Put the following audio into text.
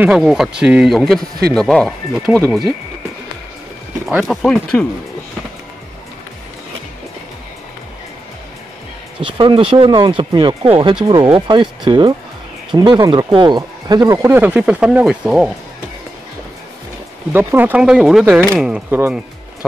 하고 같이 연계해서 쓸 수 있나봐. 이거 어떤 거 된 거지? 알파 포인트. 18년도 10월 나온 제품이었고, 해즈브로 파이스트 중국에서 만들었고, 해즈브로 코리아에서 수입해서 판매하고 있어. 이 너프는 상당히 오래된 그런.